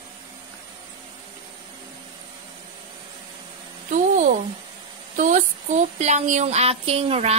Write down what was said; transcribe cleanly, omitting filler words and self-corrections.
2 scoop lang yung aking